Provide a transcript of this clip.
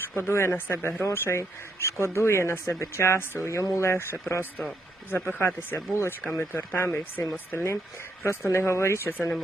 Шкодує на себе грошей, шкодує на себе часу, йому легше просто запихатися булочками, тортами і всім остальним. Просто не говоріть, що це неможливо.